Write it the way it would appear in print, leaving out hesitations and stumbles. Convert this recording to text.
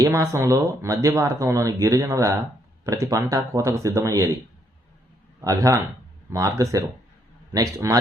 ఏ మాసంలో మధ్య భారతంలోని గిరిజనుల ప్రతి పంట కోతకు సిద్ధమయ్యేది? అఘాన్, మార్గశిరం. నెక్స్ట్.